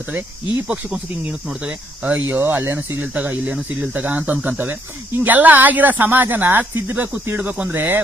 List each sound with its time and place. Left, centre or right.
0.9 s speech: right
2.2 s speech: right
3.2 s speech: right
7.7 s speech: right